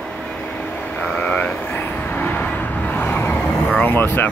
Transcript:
Alright. We're almost at